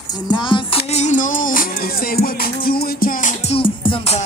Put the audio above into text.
And I say no, don't say what you're doing, trying to do. Sometimes.